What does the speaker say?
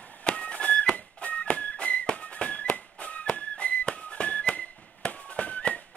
(no speech)